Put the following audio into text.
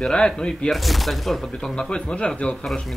Ну и Перфи, кстати, тоже под бетоном находится. Но Джер делает хороший.